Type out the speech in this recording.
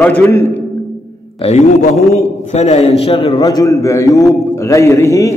رجل عيوبه فلا ينشغل الرجل بعيوب غيره.